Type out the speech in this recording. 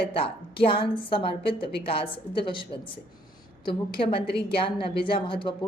જ્ઞાન સમર્પિત વિકાસ દિવસ બનશે. તો મુખ્યમંત્રી જ્ઞાનના બીજા મહત્વપૂર્ણ.